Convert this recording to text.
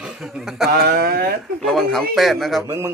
ระวังหำแป้นนะครับ มึง